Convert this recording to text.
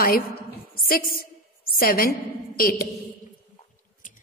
5, 6, 7, 8.